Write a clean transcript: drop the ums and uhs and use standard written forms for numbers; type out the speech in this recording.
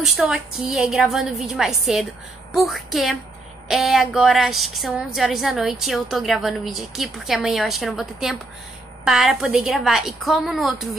Estou aqui gravando o vídeo mais cedo, porque agora acho que são 11 horas da noite e eu tô gravando o vídeo aqui, porque amanhã eu acho que eu não vou ter tempo para poder gravar. E como no outro